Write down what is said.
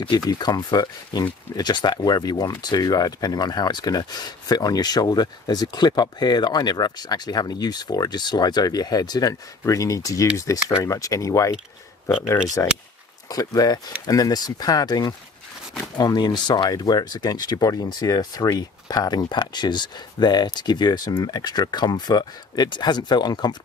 To give you comfort, you can adjust that wherever you want to, depending on how it's going to fit on your shoulder. There's a clip up here that I never actually have any use for. It just slides over your head, so you don't really need to use this very much anyway, but there is a clip there. And then there's some padding on the inside where it's against your body. You can see three padding patches there to give you some extra comfort. It hasn't felt uncomfortable.